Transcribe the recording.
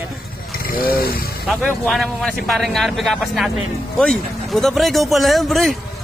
Ayan. Bago yung kuha na mo muna si pareng RP Gapas natin. Uy, puta pre, ikaw pala yan pre.